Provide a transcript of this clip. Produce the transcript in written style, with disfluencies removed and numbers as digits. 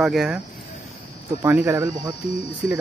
आ गया है, तो पानी का लेवल बहुत ही इसीलिए।